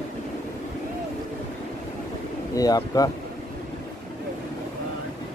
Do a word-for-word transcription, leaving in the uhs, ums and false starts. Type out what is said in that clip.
ये आपका।